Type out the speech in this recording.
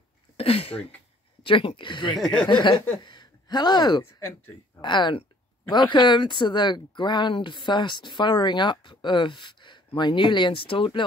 Drink. Drink. Drink, yeah. Hello. It's empty. And welcome to the grand first firing up of my newly installed little